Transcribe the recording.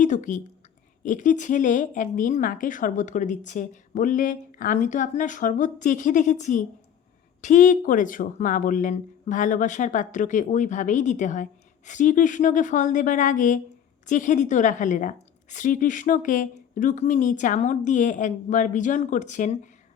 হরিতকি। একটি ছেলে একদিন মাকে শরবত করে দিচ্ছে, বললে, আমি তো আপনার শরবত চেখে দেখেছি। ঠিক করেছ, মা বললেন, ভালোবাসার পাত্রকে ওইভাবেই দিতে হয়। শ্রীকৃষ্ণকে ফল দেবার আগে চেখে দিত রাখালেরা। শ্রীকৃষ্ণকে রুক্মিণী চামর দিয়ে একবার বিজন করছেন।